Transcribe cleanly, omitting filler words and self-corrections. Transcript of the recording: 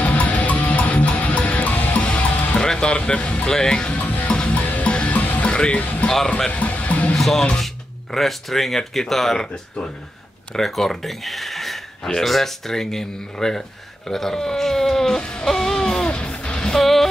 Retarded playing, re-armed songs, restringed guitar, recording. Yes. Restringin retardos.